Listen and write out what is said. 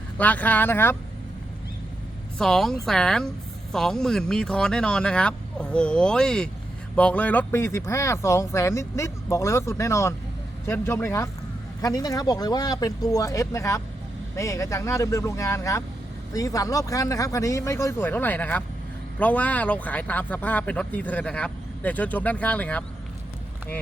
ราคานะครับ220,000มีทอนแน่นอนนะครับ โอ้โห บอกเลยรถปี 15 200,000นิดๆบอกเลยว่าสุดแน่นอน เชิญชมเลยครับ คันนี้นะครับบอกเลยว่าเป็นตัว S นะครับ นี่กระจังหน้าเดิมๆโรงงานครับ สีสันรอบคันนะครับคันนี้ไม่ค่อยสวยเท่าไหร่นะครับ เพราะว่าเราขายตามสภาพเป็นรถรีเทิร์นนะครับเดี๋ยวเชิญชมด้านข้างเลยครับ